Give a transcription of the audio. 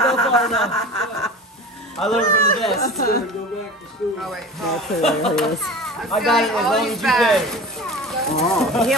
Go far enough. I learned from the best. Go back to school. Oh, wait. That's hilarious. I got it as long as you can. Oh.